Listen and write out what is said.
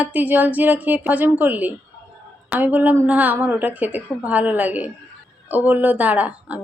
তুই জলজিরা খেয়ে হজম করলি? আমি বললাম, না, আমার ওটা খেতে খুব ভালো লাগে। ও বলল, দাঁড়া আমি।